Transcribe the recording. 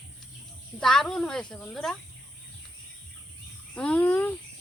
দারুণ হয়েছে বন্ধুরা।